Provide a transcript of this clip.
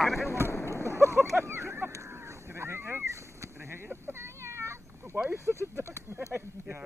Did it hit you? Did it hit you? Why are you such a duck magnet? Yeah.